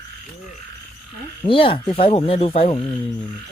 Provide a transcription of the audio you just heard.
เนี่ยที่ไฟผมเนี่ยดูไฟผมนี่นี่นี่